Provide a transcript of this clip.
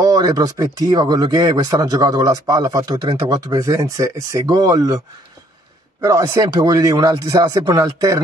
Prospettiva, quello che è, quest'anno ha giocato con la spalla, ha fatto 34 presenze e 6 gol. Però è sempre, voglio dire, sarà sempre un'alternativa.